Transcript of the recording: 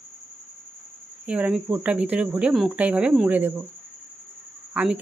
এবার আমি পুরটা ভিতরে ভরে মুখটা এইভাবে মুড়ে দেব। আমি।